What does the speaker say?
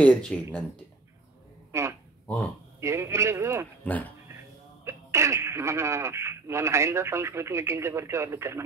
Share చేయండి అంతే. ఏం లేదు, మన హైందవ సంస్కృతిని కించపరిచే వాళ్ళు చాలా.